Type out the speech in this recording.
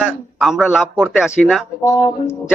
আমরা লাভ করতে আসি না।